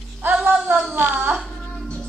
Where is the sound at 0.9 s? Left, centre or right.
Right.